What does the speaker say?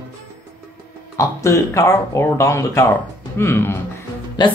Up the car or down the car? Let's